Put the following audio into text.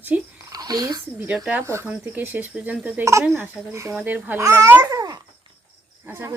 Please ভিডিওটা প্রথম থেকে শেষ পর্যন্ত দেখবেন, আশা করি তোমাদের ভালো লাগবে। আশা করি।